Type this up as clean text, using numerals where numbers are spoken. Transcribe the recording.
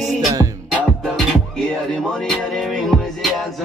Time. After me, give her the money and the ring when she asks.